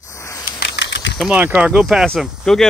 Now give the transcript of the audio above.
Come on, car, go pass him. Go get